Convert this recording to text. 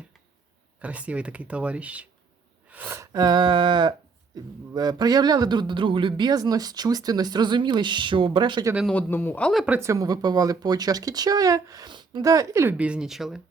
Красивий такий товариш. Проявляли друг до другу любезність, чувственність, розуміли, що брешуть один одному, але при цьому випивали по чашки чая, да, і любезничали.